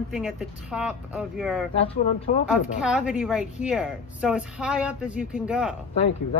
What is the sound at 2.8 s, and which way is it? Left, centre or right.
Speech, centre.